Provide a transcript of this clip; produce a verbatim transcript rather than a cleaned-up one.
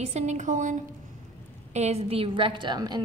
Descending colon is the rectum, and